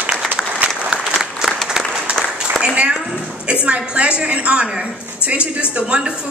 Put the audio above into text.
And now, it's my pleasure and honor to introduce the wonderful